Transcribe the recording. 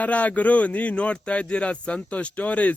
ಗುರು, ನೀವು ನೋಡ್ತಾ ಇದ್ದೀರಾ ಸಂತೋಷ್ ಸ್ಟೋರೀಸ್.